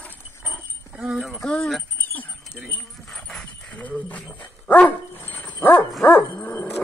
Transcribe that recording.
Gel bak gel. Geri gel.